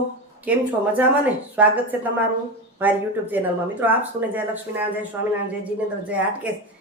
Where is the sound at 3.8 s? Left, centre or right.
Centre.